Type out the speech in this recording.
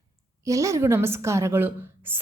ಎಲ್ಲರಿಗೂ ನಮಸ್ಕಾರಗಳು.